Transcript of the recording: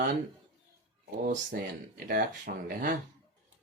Ocean, এটা একসঙ্গে, হ্যাঁ।